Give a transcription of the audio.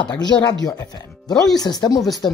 A także radio FM. W roli systemu występuje